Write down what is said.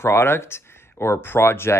Product or project.